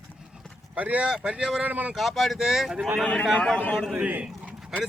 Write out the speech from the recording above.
పర్యావరణాన్ని మనం కాపాడితే అది మనల్ని కాపాడుతుంది.